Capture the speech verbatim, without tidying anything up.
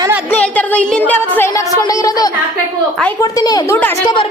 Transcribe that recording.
ನಾನು ಅದನ್ನೇ ಹೇಳ್ತಾ ಇರೋದು, ಇಲ್ಲಿಂದ ಅವತ್ತು ಸೈನ್ ಹಾಕ್ಸ್ಕೊಂಡೋಗಿರೋದು. ಹಾಕ್ಬೇಕು. ಆಯ್ ಕೊಡ್ತೀನಿ ದುಡ್ಡು ಅಷ್ಟೇ.